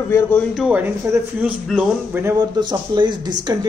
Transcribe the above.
We are going to identify the fuse blown whenever the supply is discontinued.